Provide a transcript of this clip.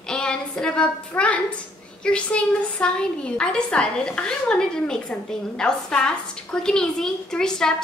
And instead of up front, you're seeing the side view. I decided I wanted to make something that was fast, quick and easy, 3 steps.